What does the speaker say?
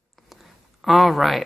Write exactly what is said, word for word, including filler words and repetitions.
All right.